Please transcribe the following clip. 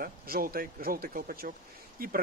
Желтый колпачок, и.